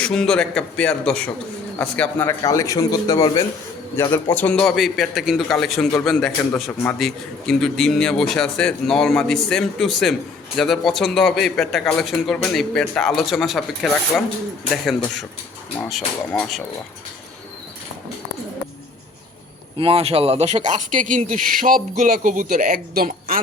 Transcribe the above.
সুন্দর একটা পেয়ার দর্শক, আজকে আপনারা কালেকশন করতে পারবেন। যাদের পছন্দ হবে এই পেয়ারটা কিন্তু কালেকশন করবেন। দেখেন দর্শক, মাদি কিন্তু ডিম নিয়ে বসে আছে, নর মাদি same to same. যাদের পছন্দ হবে এই পেয়ারটা কালেকশন করবেন। এই পেয়ারটা আলোচনা সাপেক্ষে রাখলাম। দেখেন দর্শক, মাশাল্লাহ মাশাল্লাহ মাশাল্লাহ। দর্শক, আজকে কিন্তু সবগুলা কবুতর একদম।